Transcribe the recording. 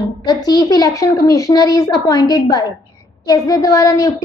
The Chief Election Commissioner is appointed by? کس دے دوارا نیوکت؟